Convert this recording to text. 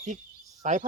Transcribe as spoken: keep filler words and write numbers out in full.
พริกสายพัน